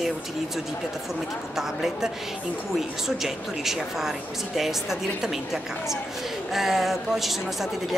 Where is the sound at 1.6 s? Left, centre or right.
Centre.